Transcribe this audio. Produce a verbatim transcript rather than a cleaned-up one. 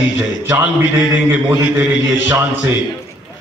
चीज है। जान भी दे देंगे मोदी तेरे लिए शान से।